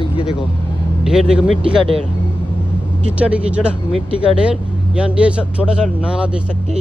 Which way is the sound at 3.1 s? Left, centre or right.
Centre.